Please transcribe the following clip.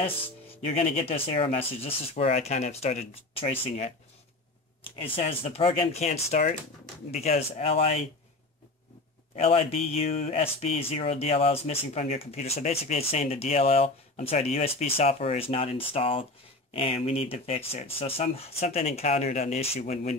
You're going to get this error message. This is where I kind of started tracing it. It says the program can't start because libusb0 DLL is missing from your computer. So basically it's saying the DLL, I'm sorry, the USB software is not installed and we need to fix it. So something encountered an issue when